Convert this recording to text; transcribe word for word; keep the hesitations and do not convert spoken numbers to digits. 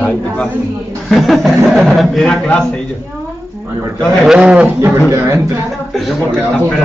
Viene a clase, ellos. ¿Y por qué no? ¿Y por qué no entra? Yo porque están.